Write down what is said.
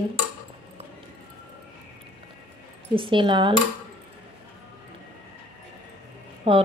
इसे लाल और।